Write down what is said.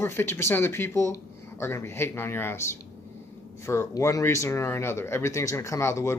Over 50% of the people are going to be hating on your ass for one reason or another. Everything's going to come out of the